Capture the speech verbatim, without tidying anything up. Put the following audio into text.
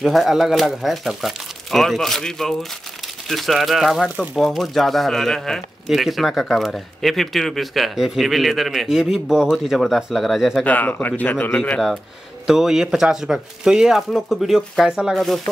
जो है अलग अलग है सबका। और अभी बहुत सारा कवर तो बहुत ज्यादा है भैया है। ये कितना का कवर है? ये फिफ्टी रुपीज का है। ये, ये भी लेदर में, ये भी बहुत ही जबरदस्त लग रहा है, जैसा कि हाँ, आप लोग को वीडियो में दिख रहा है। तो ये पचास रुपए। तो ये आप लोग को वीडियो कैसा लगा दोस्तों?